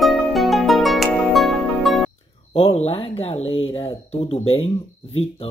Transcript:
Olá galera, tudo bem? Vitória.